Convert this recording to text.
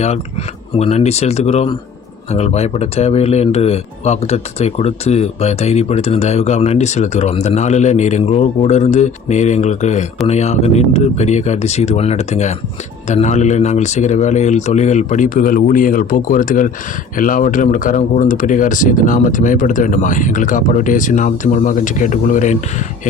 உங்கள் நன்றி செலுத்துகிறோம். நாங்கள் பயப்பட தேவையில்லை என்று வாக்குத்தத்தத்தை கொடுத்து தைரியப்படுத்தின தயவுக்காக நன்றி செலுத்துகிறோம். இந்த நாளில் நீர் எங்களோடு கூட இருந்து நீர் எங்களுக்கு துணையாக நின்று பெரிய காரியத்தை செய்து வழிநடத்துங்க. இந்த நாளில் நாங்கள் செய்கிற வேலைகள், தொழில்கள், படிப்புகள், ஊழியங்கள், போக்குவரத்துகள் எல்லாவற்றிலும் உங்களுடைய கரம் கூர்ந்து பெரிய காரியம் செய்து நாமத்தை மேம்படுத்த வேண்டுமா. எங்களுக்கு காப்பாடு இயேசு நாமத்தின் மூலமாக கெஞ்சி கேட்டுக்கொள்கிறேன்.